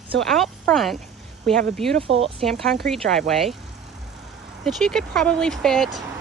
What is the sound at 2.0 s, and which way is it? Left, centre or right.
Speech, right.